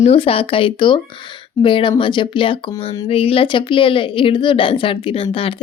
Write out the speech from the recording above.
ಇನ್ನೂ ಸಾಕಾಯಿತು, ಬೇಡಮ್ಮ ಚಪ್ಪಲಿ ಹಾಕೊಮ್ಮ ಅಂದರೆ, ಇಲ್ಲ ಚಪ್ಪಲಿಯಲ್ಲೇ ಹಿಡಿದು ಡ್ಯಾನ್ಸ್ ಆಡ್ತೀನಿ ಅಂತ ಆಡ್ತಾ.